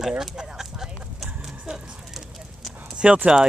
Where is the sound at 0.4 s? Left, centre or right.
Centre.